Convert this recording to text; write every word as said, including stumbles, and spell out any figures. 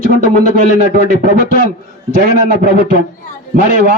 ముందుకు వెళ్ళినటువంటి ప్రభుత్వం జగనన్న ప్రభుత్వం. మరి.